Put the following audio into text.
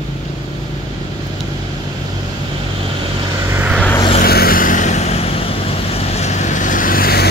(no speech)